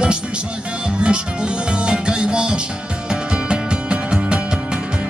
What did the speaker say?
Της αγάπης ο καημός.